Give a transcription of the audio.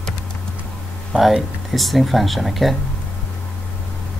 By this string function, okay.